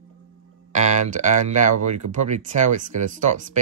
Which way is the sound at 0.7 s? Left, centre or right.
Centre.